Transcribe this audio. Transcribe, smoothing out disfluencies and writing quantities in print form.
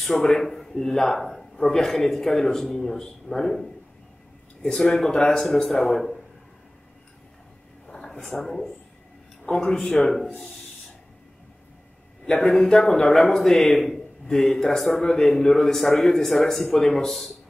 Sobre la propia genética de los niños, ¿vale? Eso lo encontrarás en nuestra web. Pasamos. Conclusión. La pregunta cuando hablamos de trastorno de neurodesarrollo es de saber si podemos